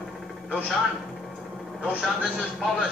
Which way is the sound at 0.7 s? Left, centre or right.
Centre.